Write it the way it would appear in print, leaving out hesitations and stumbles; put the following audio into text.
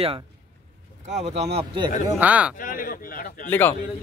का बताऊं मैं, आप देख लो। हाँ लिखो।